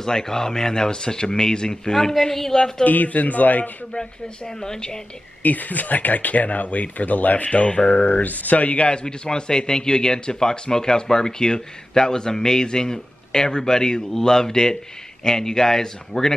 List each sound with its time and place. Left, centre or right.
0.0 s speech: centre
2.0 s speech: centre
2.8 s speech: left
3.9 s speech: left
5.4 s speech: left
7.9 s speech: left
8.6 s a man's voice: left
9.0 s speech: left